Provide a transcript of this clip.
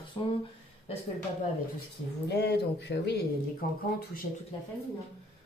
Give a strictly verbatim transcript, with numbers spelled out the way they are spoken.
Garçons, parce que le papa avait tout ce qu'il voulait. Donc euh, oui, les cancans touchaient toute la famille, hein.